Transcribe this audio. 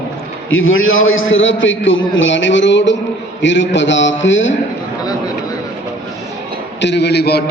இவ்விழாவை சிறப்பிக்கும் உங்கள் அனைவரோடும் இருப்பதாக. திருவெளிபாட்டு.